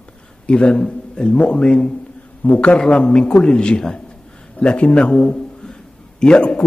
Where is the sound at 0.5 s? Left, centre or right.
Left.